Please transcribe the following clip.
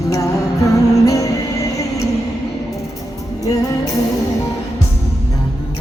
และครั้งนี้ Yeah. นาน.